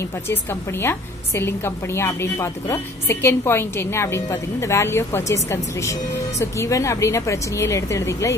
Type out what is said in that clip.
Purchase கம்பெனியா selling கம்பெனியா அப்படின்னு பார்த்துக்கிறோம். செகண்ட் பாயிண்ட் என்ன அப்படின்னு பார்த்தீங்கன்னா, இந்த value of purchase consideration. So given அப்படின்னா பிரச்சனையே எடுத்து எழுதிக்கலாம்.